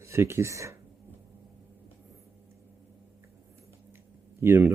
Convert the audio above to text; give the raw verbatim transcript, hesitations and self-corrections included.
sekiz, yirmi dört.